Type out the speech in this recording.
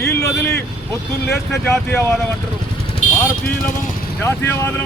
నీళ్ళు వదిలి పొద్దున్న లేస్తే జాతీయవాదం అంటారు. భారతీయులము జాతీయవాదులం.